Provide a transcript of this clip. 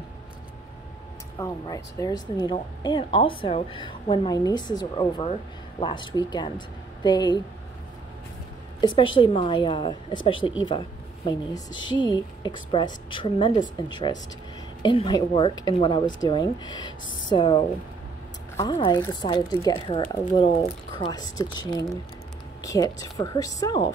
All right, so there's the needle. And also, when my nieces were over last weekend, they, especially Eva, my niece, she expressed tremendous interest in my work and what I was doing. So I decided to get her a little cross-stitching kit for herself.